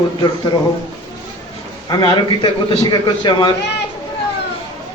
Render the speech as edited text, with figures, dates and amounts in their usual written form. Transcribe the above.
উজ্জ্বলতর হোক। আমি আরও কৃতজ্ঞতা স্বীকার করছি আমার।